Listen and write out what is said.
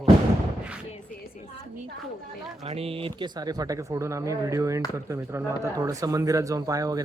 Yes, मी फोडले. आणि इतके सारे फटाके फोडून आम्ही व्हिडिओ एंड करतो मित्रांनो. आता थोडंसं मंदिरात जाऊन पाया वगैरे.